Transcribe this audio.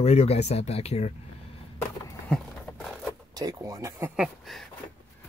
Radio guy sat back here. Take one.